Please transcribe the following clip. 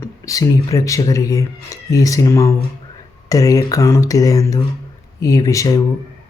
Cine ಪ್ರೇಕ್ಷಕರಿಗೆ ಈ ಸಿನಿಮಾವು ತೆರೆಗೆ ಕಾಣುತ್ತಿದೆ ಎಂದು ಈ ವಿಷಯವು.